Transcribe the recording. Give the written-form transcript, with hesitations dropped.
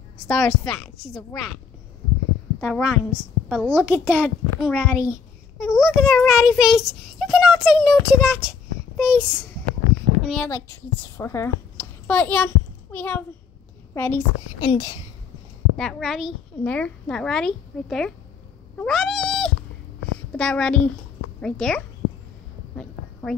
Star's fat. She's a rat. That rhymes. But look at that ratty. Like, look at that ratty face. You cannot say no to that face. And we have like treats for her. But yeah, we have ratties. And that ratty in there, that ratty right there. Ratty! But that ratty right there, right.